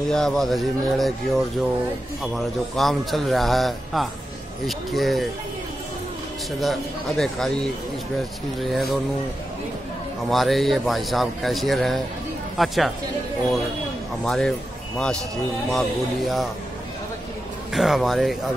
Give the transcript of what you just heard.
यह बात है जी, मेले की ओर जो हमारा जो काम चल रहा है, हाँ, इसके सदा अधिकारी इसमें चल रहे हैं दोनों। हमारे ये भाई साहब कैशियर हैं। अच्छा। और हमारे महासचिव माँ गोलिया हमारे।